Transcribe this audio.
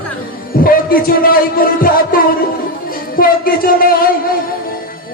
ও কিছু নয় গুরু ঠাকুর, ও কিছু নয়।